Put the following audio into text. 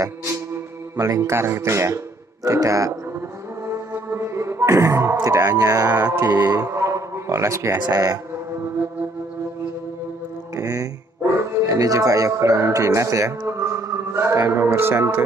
Melingkar gitu ya, tidak hanya dioles biasa ya. Oke, ini juga ya belum dinat ya, dan pembersihan itu.